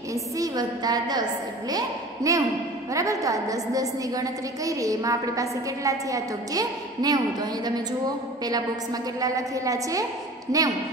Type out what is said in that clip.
80 વત્તા 10 એટલે 90, બરાબર? તો આ 10 10ની ગણતરી કરી, એમાં આપણી પાસે કેટલા થયા? તો કે 90. તો અહીં તમે જુઓ, પેલા બોક્સમાં કેટલા લખેલા છે? 90.